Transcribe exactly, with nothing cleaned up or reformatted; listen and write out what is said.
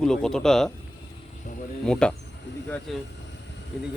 গুলো কতটা মোটা। এদিকে আছে, এদিকে।